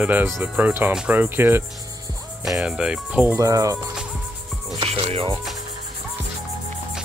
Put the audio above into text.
As the Proton Pro kit, and they pulled out, let me show y'all.